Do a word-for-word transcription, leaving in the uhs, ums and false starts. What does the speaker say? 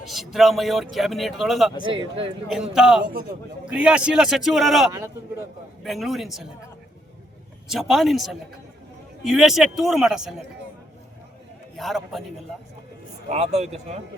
ಸಿದ್ದರಾಮಯ್ಯ ಅವ್ರ ಕ್ಯಾಬಿನೆಟ್ದೊಳಗ ಎಂಥ ಕ್ರಿಯಾಶೀಲ ಸಚಿವರರ ಬೆಂಗಳೂರಿನ ಸಲಕ, ಜಪಾನಿನ ಸಲಕ, U S A tour ಮಾಡೋ ಸಲಕ. ಯಾರಪ್ಪ ನೀವೆಲ್ಲ?